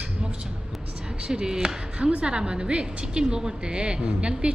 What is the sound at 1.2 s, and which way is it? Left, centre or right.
A woman's voice, centre.